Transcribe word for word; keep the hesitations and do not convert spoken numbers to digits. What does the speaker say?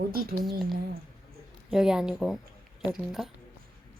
어디 돈이 있나요? 여기 아니고 여긴가?